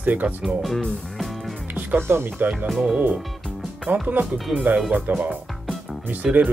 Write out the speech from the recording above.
生活の仕方みたいなのを、なんとなく軍内尾形が見せれる。